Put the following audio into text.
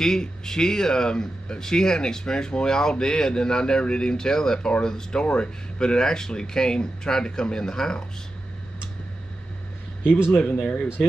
She had an experience when we all did, and I never did even tell that part of the story, but it actually tried to come in the house. He was living there. It was his.